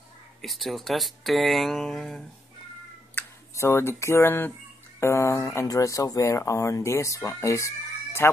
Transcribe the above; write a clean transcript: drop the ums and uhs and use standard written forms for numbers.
It's still testing. So the current Android software on this one is tablet.